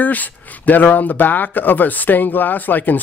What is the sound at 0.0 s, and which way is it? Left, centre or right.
Speech, left.